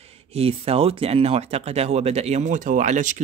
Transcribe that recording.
He thought، لأنه أعتقد هو بدأ يموت، هو على شكل.